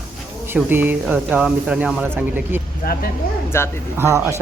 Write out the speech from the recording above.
शेवटी त्या मित्रांनी आम्हाला सांगितलं की जाते. जाते ती. हा अशा.